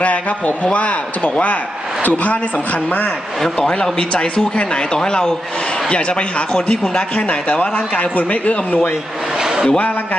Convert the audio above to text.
แรงครับผมเพราะว่าจะบอกว่าสุขภาพนี่สำคัญมากนะครับต่อให้เรามีใจสู้แค่ไหน ต่อให้เราอยากจะไปหาคนที่คุณรักแค่ไหน แต่ว่าร่างกายคุณไม่เอื้ออำนวย หรือว่าร่างกาย